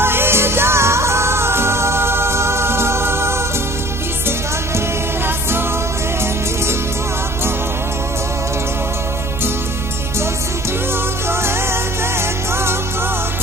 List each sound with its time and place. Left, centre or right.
0.0 s music: right
4.7 s music: right
11.2 s music: right